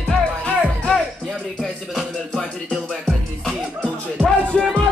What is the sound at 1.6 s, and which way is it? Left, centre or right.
Music, centre.